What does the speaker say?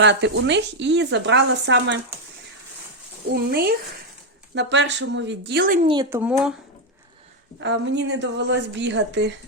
Брати у них і забрала саме у них на першому відділенні, тому мені не довелось бігати.